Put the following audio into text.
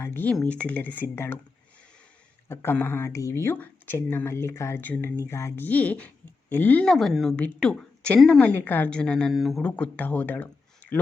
ಮೀಸಲಿರಿಸಿದ್ದಳು. ಅಕ್ಕ ಮಹಾದೇವಿಯು ಚೆನ್ನಮಲ್ಲಿಕಾರ್ಜುನನಿಗಾಗಿಯೇ ಎಲ್ಲವನ್ನೂ ಬಿಟ್ಟು ಚೆನ್ನಮಲ್ಲಿಕಾರ್ಜುನನನ್ನು ಹುಡುಕುತ್ತಾ ಹೋದಳು.